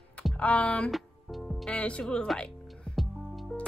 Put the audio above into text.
And she was like,